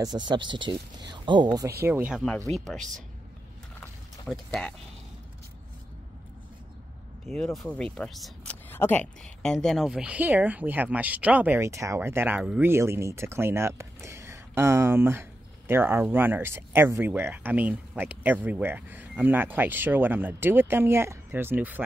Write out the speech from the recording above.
As a substitute. Oh, over here we have my reapers. Look at that. Beautiful reapers. Okay, and then over here we have my strawberry tower that I really need to clean up. There are runners everywhere. I mean, like everywhere. I'm not quite sure what I'm going to do with them yet. There's new flowers.